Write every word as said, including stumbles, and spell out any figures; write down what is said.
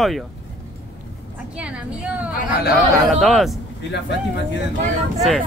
Novio. ¿A quién? ¿A mí o a, a, a las dos? ¿Y la Fátima tiene novio? Sí.